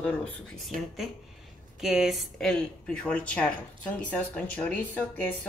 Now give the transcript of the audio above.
Lo suficiente, que es el frijol charro. Son guisados con chorizo, queso.